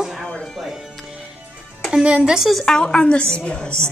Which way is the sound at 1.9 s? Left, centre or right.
Centre.